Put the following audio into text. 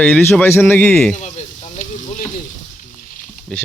ইলিশও পাইছেন নাকি?